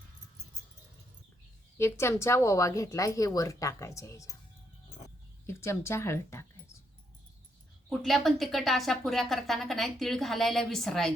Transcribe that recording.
एक चमचा ओवा घेतला, हे वर टाकायचे ह्याच्या. एक चमचा हळद टाकायची. कुठल्या पण तिखट अशा पुऱ्या करताना का नाही तीळ घालायला विसरायचं.